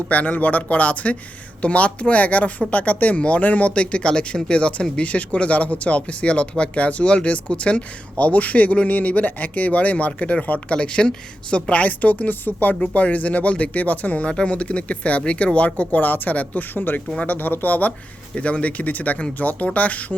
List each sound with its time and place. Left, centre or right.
0.1 s a woman's voice: left
3.8 s a woman's voice: left
18.3 s a woman's voice: left